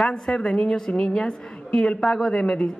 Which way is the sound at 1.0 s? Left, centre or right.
Centre.